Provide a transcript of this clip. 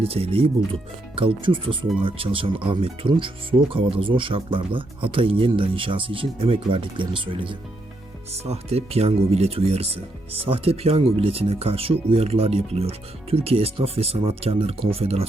TL'yi buldu. Kalıpçı ustası olarak çalışan Ahmet Turunç, soğuk havada zor şartlarda Hatay'ın yeniden inşası için emek verdiklerini söyledi. Sahte piyango bileti uyarısı. Sahte piyango biletine karşı uyarılar yapılıyor. Türkiye Esnaf ve Sanatkarları Konfederasyonu.